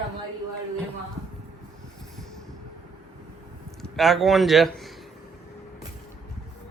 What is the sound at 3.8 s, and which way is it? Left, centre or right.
A woman's voice, centre.